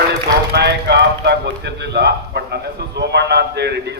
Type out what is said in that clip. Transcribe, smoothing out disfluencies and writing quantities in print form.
ಸೋಮನಾಯಕ ಅಂತ ಗೊತ್ತಿರ್ಲಿಲ್ಲ, ಬಟ್ ನನ್ನ ಹೆಸರು ಸೋಮಣ್ಣ ಅಂತ ಹೇಳಿ ಡಿ.